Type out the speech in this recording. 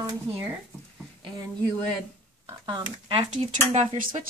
Here, and you would, after you've turned off your switch.